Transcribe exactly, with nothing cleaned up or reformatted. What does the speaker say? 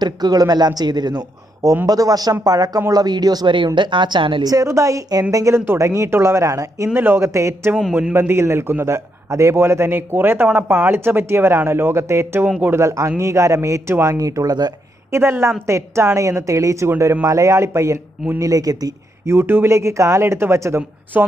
ട്രിക്കുകളുമെല്ലാം ചെയ്തിരുന്നു. ഒമ്പത് വർഷം പഴക്കമുള്ള വീഡിയോസ് വരെയുണ്ട് ആ ചാനലിൽ. ചെറുതായി എന്തെങ്കിലും തുടങ്ങിയിട്ടുള്ളവരാണ് ഇന്ന് ലോകത്തെ ഏറ്റവും മുൻപന്തിയിൽ നിൽക്കുന്നത്. അതേപോലെ തന്നെ കുറേ തവണ പാളിച്ച പറ്റിയവരാണ് ലോകത്തെ ഏറ്റവും കൂടുതൽ അംഗീകാരം ഏറ്റുവാങ്ങിയിട്ടുള്ളത്. ഇതെല്ലാം തെറ്റാണ് എന്ന് തെളിയിച്ചുകൊണ്ടൊരു മലയാളി പയ്യൻ മുന്നിലേക്കെത്തി. യൂട്യൂബിലേക്ക് കാലെടുത്ത് വച്ചതും.